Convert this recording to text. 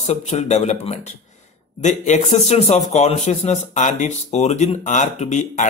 Conceptual development. The existence of consciousness and its origin are to be